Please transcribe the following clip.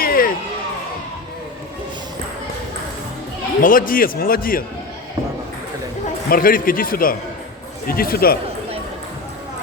Молодец, молодец. Маргаритка, иди сюда. Иди сюда.